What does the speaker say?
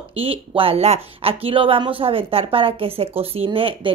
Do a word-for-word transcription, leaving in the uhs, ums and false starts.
Y voilà, aquí lo vamos a aventar para que se cocine.